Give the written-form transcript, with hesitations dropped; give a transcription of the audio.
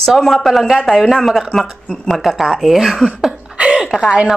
So mga palangga, tayo na magkakain. Kakain na.